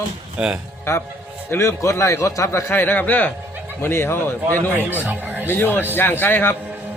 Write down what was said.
เออ ครับอย่าลืมกดไลค์กด subscribe นะครับเด้อมื้อนี้เฮาเมนูย่างไก่ครับ